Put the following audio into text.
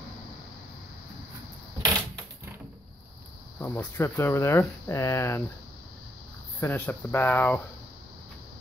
Almost tripped over there, and finish up the bow.